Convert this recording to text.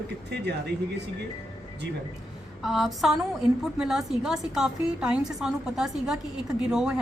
کتھے جا رہے ہیگے سیگے جی میم؟ سانوں ان پٹ ملا سیگا، اسیں کافی ٹائم سے سانوں پتہ سیگا کہ اک گروہ۔